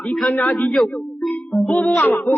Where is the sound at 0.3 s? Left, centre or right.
Left.